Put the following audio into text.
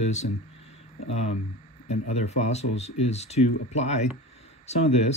And other fossils is to apply some of this.